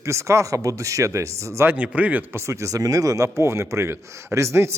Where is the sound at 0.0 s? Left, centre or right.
Right.